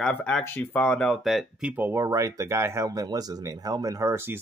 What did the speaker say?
I've actually found out that people were right. The guy Hellman, what's his name? Hermann Hesse. He's